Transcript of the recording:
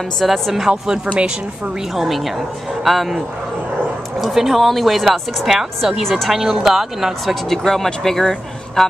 So that's some helpful information for rehoming him. Fofinho only weighs about 6 pounds, so he's a tiny little dog and not expected to grow much bigger.